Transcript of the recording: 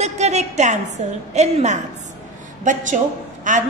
The correct answer in maths. बच्चों, आज